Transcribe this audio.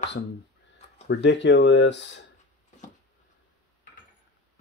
Some ridiculous.